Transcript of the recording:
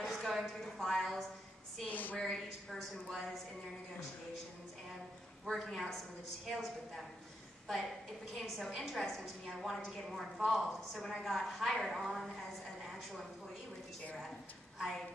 Was going through the files, seeing where each person was in their negotiations and working out some of the details with them. But it became so interesting to me, I wanted to get more involved. So when I got hired on as an actual employee with the JRAP, I